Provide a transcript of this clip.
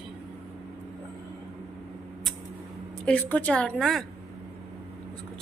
इसको चाटना, उसको।